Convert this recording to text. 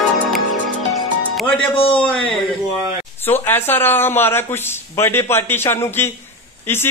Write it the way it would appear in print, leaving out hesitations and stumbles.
Birthday boy. सो ऐसा रहा हमारा कुछ बर्थडे पार्टी शानू की। इसी।